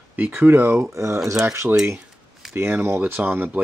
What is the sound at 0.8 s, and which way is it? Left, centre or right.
Speech, right.